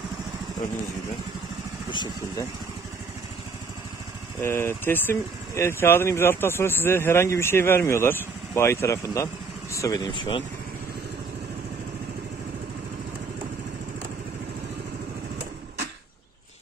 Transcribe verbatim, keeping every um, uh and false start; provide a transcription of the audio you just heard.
Gördüğünüz gibi bu şekilde. Ee, teslim e, kağıdını imzaladıktan sonra size herhangi bir şey vermiyorlar bayi tarafından. Size vereyim şu an.